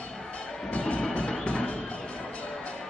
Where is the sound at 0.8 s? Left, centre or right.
Left.